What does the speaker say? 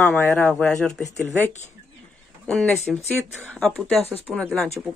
Mama era voiajor pe stil vechi, un nesimțit, a putea să spună de la început.